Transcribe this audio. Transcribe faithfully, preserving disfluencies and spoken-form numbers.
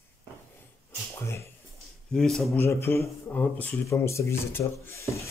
Après, désolé, ça bouge un peu, hein, parce que j'ai pas mon stabilisateur.